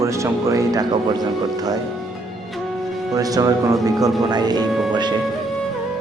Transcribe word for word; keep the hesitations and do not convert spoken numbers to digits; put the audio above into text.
পরিশ্রম করেই টাকা উপার্জন করতে হয়। পরিশ্রমের কোনো বিকল্প নাই এই প্রবাসে।